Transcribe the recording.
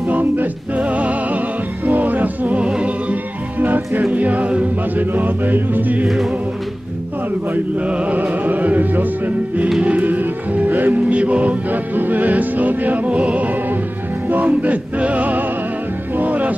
¿Dónde está, corazón, la que mi alma llenó de ilusión? Al bailar yo sentí en mi boca tu beso de amor. ¿Dónde está, corazón?